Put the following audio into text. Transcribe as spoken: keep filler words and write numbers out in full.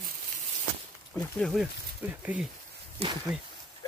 Olha, olha, olha, olha, peguei. Eita, pai.